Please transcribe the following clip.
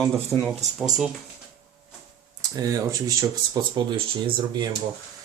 Wygląda w ten oto sposób. Oczywiście spod spodu jeszcze nie zrobiłem, bo